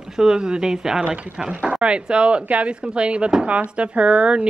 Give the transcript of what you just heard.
So those are the days that I like to come. All right, so Gabby's complaining about the cost of her